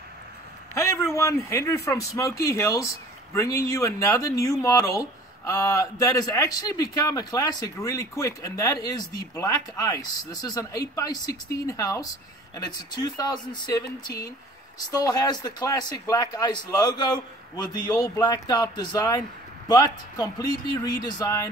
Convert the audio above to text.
Hey everyone, Henry from Smoky Hills, bringing you another new model that has actually become a classic really quick, and that is the Black Ice. This is an 8x16 house, and it's a 2017. Still has the classic Black Ice logo with the all blacked out design, but completely redesigned.